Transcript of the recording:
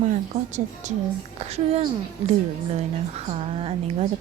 มาก็จะเจอเครื่องดื่มเลยนะคะ อันนี้ก็จะ